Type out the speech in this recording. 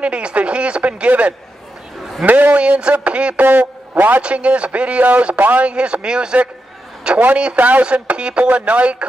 That he's been given. Millions of people watching his videos, buying his music, 20,000 people a night.